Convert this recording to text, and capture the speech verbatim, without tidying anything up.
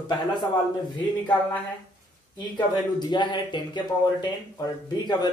पहला सवाल में v निकालना है, e का वैल्यू दिया है टेन के पावर टेन और b का वैल्यू।